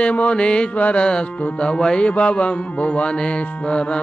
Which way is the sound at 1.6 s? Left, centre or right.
Left.